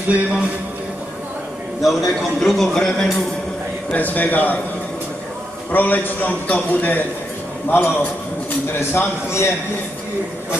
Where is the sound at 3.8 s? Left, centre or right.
Left.